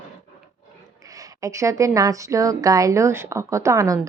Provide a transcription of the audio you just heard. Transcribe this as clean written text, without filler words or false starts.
একসাথে নাচলো, গাইলো, কত আনন্দ।